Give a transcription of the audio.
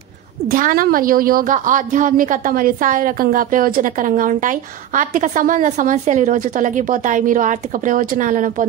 ధ్యానం మరియు యోగా ఆధ్యాత్మికత మరియు శారీరకంగా ప్రయోజనకరంగా ఉంటాయి. ఆర్థిక సంబంధ సమస్యలు ఈ రోజు తొలగిపోతాయి. మీరు ఆర్థిక ప్రయోజనాలను పొందుతారు.